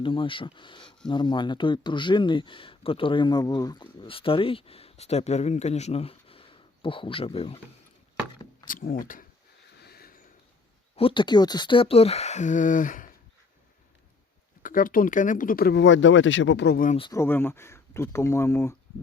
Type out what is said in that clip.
Думаю, що нормально. Той пружинний, який у мене був старий степлер, він, звісно, похуже був. От. От такий оце степлер. Картонка я не буду прибивати. Давайте ще попробуємо, спробуємо. Тут, по-моєму,